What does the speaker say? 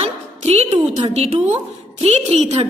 3 2 32, 3 3 30.